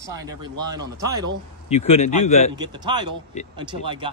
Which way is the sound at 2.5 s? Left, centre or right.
Centre.